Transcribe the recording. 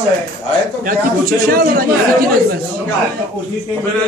Já ti půjčím šálu na něj, já ti nezves.